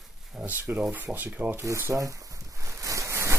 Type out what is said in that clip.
As good old Flossie Carter would say.